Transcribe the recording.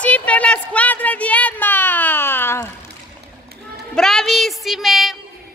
Per la squadra di Emma! Bravissime!